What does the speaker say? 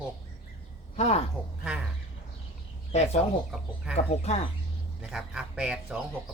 6 5 6 5 826 กับ 65 กับ 65 นะครับอ่ะ826กับ